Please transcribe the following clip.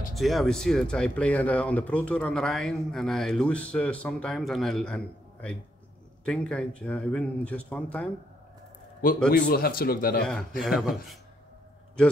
So yeah, we see that I play on the Pro Tour on Rhine, and I lose sometimes, and I think I win just one time. Well, we will have to look that up. Yeah, but.